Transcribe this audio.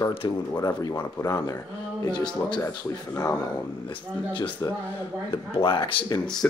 Cartoon, whatever you want to put on there. It just looks absolutely phenomenal. And it's just the blacks. And